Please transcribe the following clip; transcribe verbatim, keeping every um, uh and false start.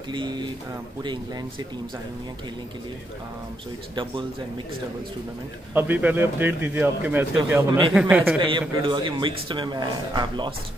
पूरे इंग्लैंड से टीम्स आई हुई हैं खेलने के लिए। So it's doubles and mixed doubles tournament. अभी पहले अपडेट दीजिए आपके मैच का क्या बना। मेरे मैच का ये अपडेट हुआ कि मिक्स्ड में मैं I have lost.